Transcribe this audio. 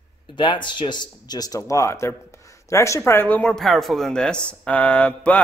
That's just a lot. They're actually probably a little more powerful than this, but